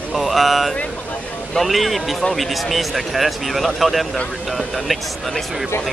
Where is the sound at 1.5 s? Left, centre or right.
Centre.